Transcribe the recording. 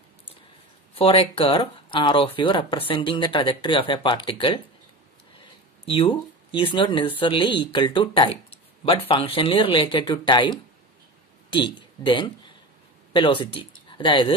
For a curve R of u representing the trajectory of a particle, u is not necessarily equal to time but functionally related to time t, then velocity. അതായത്